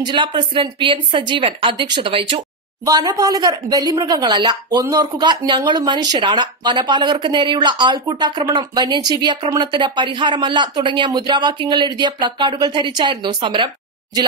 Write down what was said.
ജില്ലാ president PN Sajeevan അധ്യക്ഷത വഹിച്ചു. വനപാലകർ ബലിമൃഗങ്ങളല്ല, ഒന്നോർക്കുക, ഞങ്ങളും മനുഷ്യരാണ്. വനപാലകർക്ക് നേരെയുള്ള ആൾക്കൂട്ടാക്രമണം വന്യജീവി ആക്രമണത്തിന് പരിഹാരമല്ല തുടങ്ങിയ മുദ്രാവാക്യങ്ങൾ എഴുതിയ പ്ലക്കാർഡുകൾ ധരിച്ചായിരുന്നു സമരം. ജില്ലാ